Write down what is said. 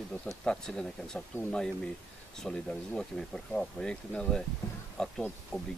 Do të thotë këta të cilën e kanë caktuar, na jemi solidarizuar, kemi përkrahur projektin edhe ato.